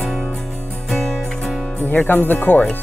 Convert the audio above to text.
And here comes the chorus.